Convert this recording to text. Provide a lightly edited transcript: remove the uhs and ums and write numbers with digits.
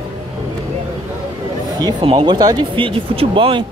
FIFA, mal gostava de futebol, hein?